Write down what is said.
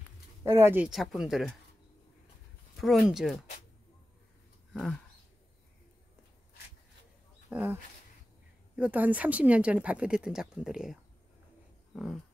여러 가지 작품들을 브론즈, 이것도 한 30년 전에 발표됐던 작품들이에요.